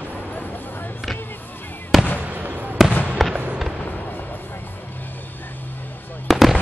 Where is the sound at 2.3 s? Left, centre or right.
Right.